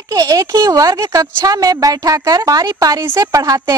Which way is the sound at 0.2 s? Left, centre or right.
Right.